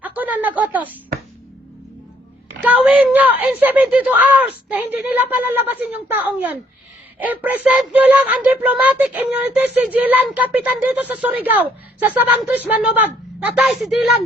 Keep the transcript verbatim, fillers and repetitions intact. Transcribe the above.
Ako na nag-utos. Gawin nyo in seventy-two hours na hindi nila palalabasin yung taong yan. I-present nyo lang ang diplomatic immunity si Jilan, kapitan dito sa Surigao, sa Sabang Tres Manubag. Tatay si Dylan.